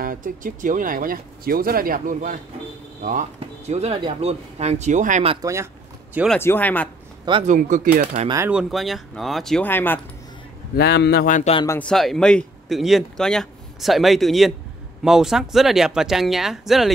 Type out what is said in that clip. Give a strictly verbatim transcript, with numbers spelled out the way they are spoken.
Chiếc, chiếc chiếu như này các bác nhá. Chiếu rất là đẹp luôn các bác này. Đó, chiếu rất là đẹp luôn. Hàng chiếu hai mặt các bác nhá. Chiếu là chiếu hai mặt. Các bác dùng cực kỳ là thoải mái luôn các bác nhá. Đó, chiếu hai mặt. Làm là hoàn toàn bằng sợi mây tự nhiên các bác nhá. Sợi mây tự nhiên. Màu sắc rất là đẹp và trang nhã, rất là lịch.